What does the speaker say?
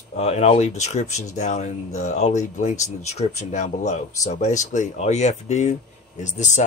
And I'll leave descriptions down in the, I'll leave links in the description down below. So basically, all you have to do is this side.